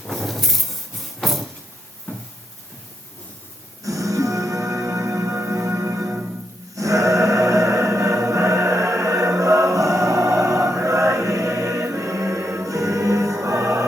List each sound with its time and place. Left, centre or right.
0.1 s a sound: centre
3.8 s music: right
6.1 s music: right
6.7 s music: right